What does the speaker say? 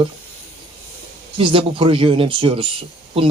Biz de bu projeyi önemsiyoruz.